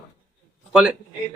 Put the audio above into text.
ফলে।